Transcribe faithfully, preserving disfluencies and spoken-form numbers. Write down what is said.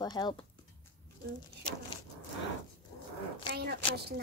For help. Mm, sure. Now you're not close enough.